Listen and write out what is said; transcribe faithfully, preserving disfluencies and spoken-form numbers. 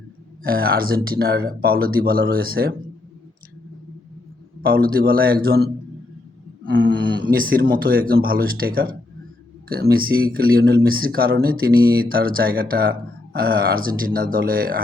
আর্জেন্টিনার Paulo Dybala রয়েছে। Paulo Dybala একজন মেসির মতো একজন ভালো স্ট্রাইকার। মেসি, লিওনেল মেসির কারণে তিনি তার জায়গাটা আর্জেন্টিনা দলে।